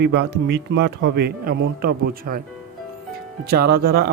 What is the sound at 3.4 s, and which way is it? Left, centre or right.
Speech, right.